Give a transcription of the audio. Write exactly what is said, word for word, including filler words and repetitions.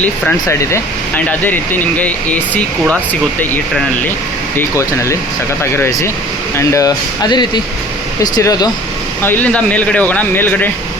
ಇಲ್ಲಿ front side ಇದೆ. And ಅದೇ ರೀತಿ ನಿಮಗೆ ಎ ಸಿ ಕೂಡ ಸಿಗುತ್ತೆ ಈ ಟ್ರೈನಲ್ಲಿ, ಈ ಕೋಚ್ನಲ್ಲಿ. ಸಖತ್ತಾಗಿರೋ A C. And ಅದೇ ರೀತಿ ಎಷ್ಟಿರೋದು. ಆ, ಇಲ್ಲಿಂದ ಮೇಲ್ಗಡೆ ಹೋಗೋಣ. ಮೇಲ್ಗಡೆ.